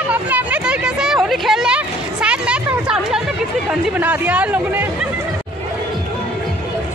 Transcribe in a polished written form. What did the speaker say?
अपने अपने तरीके से होली खेल रहे हैं। शायद मैं पहचान जाऊँ तो कितनी गंदी बना दिया लोगों ने।